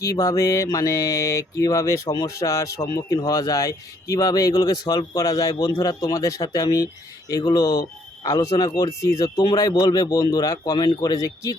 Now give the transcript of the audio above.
কীভাবে সমস্যার সম্মুখীন হওয়া যায়, কিভাবে এগুলোকে সলভ করা যায়। বন্ধুরা, তোমাদের সাথে আমি এগুলো আলোচনা করছি যে তোমরাই বলবে বন্ধুরা কমেন্ট করে যে কি।